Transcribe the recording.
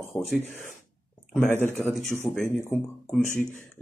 اخوتي. مع ذلك غادي تشوفوا بعينيكم كلشي.